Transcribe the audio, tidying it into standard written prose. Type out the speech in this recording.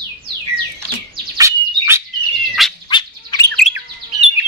(no speech)